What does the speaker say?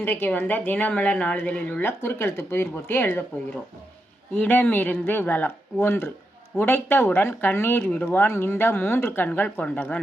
இன்றைக்கு வந்த தினமலர் நாளிதழில் உள்ள குறுக்கெழுத்து புதிர் போட்டி எழுதப் போகிறோம். இடமிருந்து வலம். 1. உடைத்தவுடன் கண்ணீர் விடுவான் இந்த மூன்று கண்கள் கொண்டவன்.